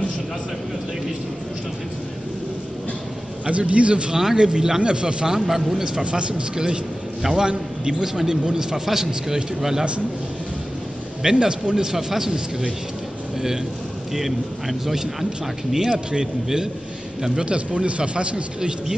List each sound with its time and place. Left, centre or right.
3.4 s a man's voice: right
4.1 s a man's voice: centre
4.4 s speech: right
5.3 s a man's voice: centre
5.9 s a man's voice: right
8.0 s a man's voice: centre
11.2 s a man's voice: right
14.1 s a man's voice: centre
17.5 s speech: right
18.6 s speech: right